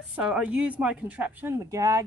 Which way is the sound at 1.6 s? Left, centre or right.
Right.